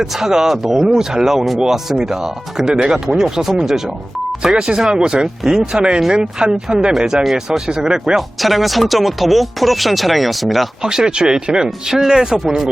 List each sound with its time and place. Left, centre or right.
0.0 s speech: centre
2.8 s speech: right
3.2 s speech: centre
8.4 s speech: centre
10.8 s speech: right